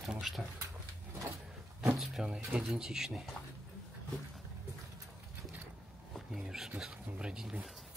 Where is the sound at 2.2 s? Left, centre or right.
Centre.